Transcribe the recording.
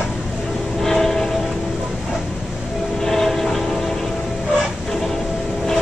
(no speech)